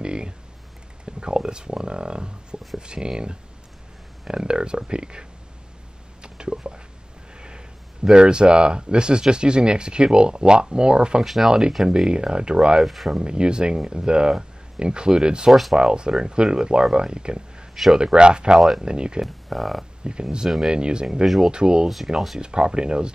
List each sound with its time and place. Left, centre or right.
0.0 s a sound: right
1.0 s speech: right
6.2 s a sound: right
7.3 s speech: right
12.8 s speech: centre
13.1 s speech: right
19.2 s speech: centre
20.0 s speech: right
21.8 s speech: centre
22.4 s speech: right